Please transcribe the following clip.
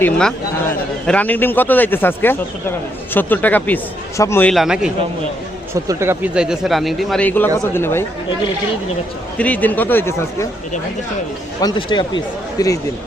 ডিম না? রানিং ডিম কত যাইতেছে আজকে? 70 টাকা পিস। সব মহিলা নাকি? 70 টাকা পিস যাইতেছে রানিং ডিম। আর এইগুলো কত দিনে ভাই? 30 দিন। কত যাইতেছে আজকে? 50 টাকা পিস, 30 দিন।